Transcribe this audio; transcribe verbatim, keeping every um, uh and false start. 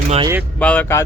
એમાં એક બાળક.